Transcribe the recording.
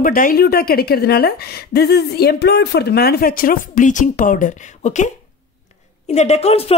ரொம்ப டைல்யூட்டாக கிடைக்கிறதுனால this is employed for the manufacture of bleaching powder. Okay, இந்த Deacon's.